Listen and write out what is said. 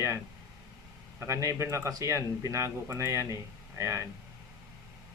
Ayan. Naka-never na kasi yan. Binago ko na yan eh. Ayan.